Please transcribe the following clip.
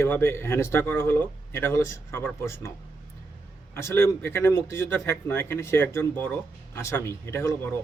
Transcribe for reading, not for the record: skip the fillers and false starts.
এভাবে হেনস্থা করা হলো, এটা হলো সবার প্রশ্ন। আসলে এখানে মুক্তিযোদ্ধা ফ্যাক্ট নয়, এখানে সে একজন বড় আসামি, এটা হলো বড়।